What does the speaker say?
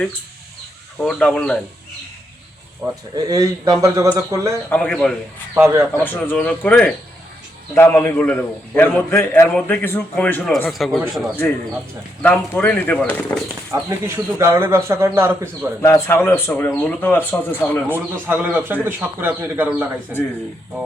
6499। আচ্ছা, এই নাম্বারে যোগাযোগ করলে আমাকে পাবে। পাবে আপনাকে। আমার সঙ্গে যোগাযোগ করে দাম আমি বলে দেবো। এর মধ্যে কিছু কমিশনও আছে। কমিশন আছে। জি। আচ্ছা। দাম করে নিতে পারে। আপনি কি শুধু গারলের ব্যবসা করেন না আরো কিছু করেন? না, ছাগলের ব্যবসা করি, মূলত ব্যবসা হচ্ছে ছাগলের ব্যবসা। মূলত ছাগলের ব্যবসা, কিন্তু শখ করে আপনি এটা গারল লাগাইছেন। জি। ও।